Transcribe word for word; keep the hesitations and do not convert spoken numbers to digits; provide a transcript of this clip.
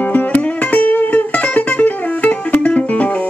(no speech)